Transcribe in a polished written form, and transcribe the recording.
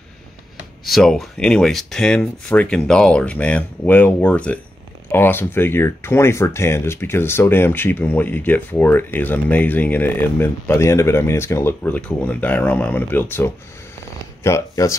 So anyways, 10 freaking dollars, man. Well worth it. Awesome figure. 20 for 10, just because it's so damn cheap, and what you get for it is amazing. And by the end of it, I mean, it's going to look really cool in the diorama I'm going to build. So got some.